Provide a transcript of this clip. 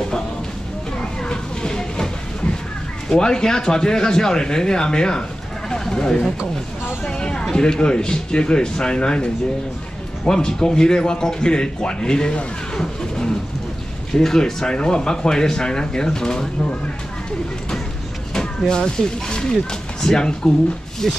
有啊，你今仔带这个较少年的，你阿妹啊？这个阁会师奶呢？这个，我毋是讲彼个，我讲彼个悬的彼个啦。嗯，这个阁会师奶，我毋捌看伊咧师奶，今仔好。你啊，你香菇。你。